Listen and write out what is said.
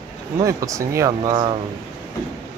Ну и по цене она.